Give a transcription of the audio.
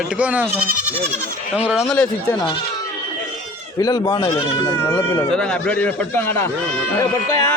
పెట్టుకోనా? 200 వేసి ఇచ్చానా? పిల్లలు బాగున్నాయి, నల్ల పిల్లలు. అప్లోడ్ పట్టుకోంగా. పట్టుకోయా.